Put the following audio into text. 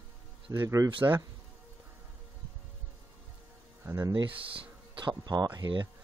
See the grooves there? And then this top part here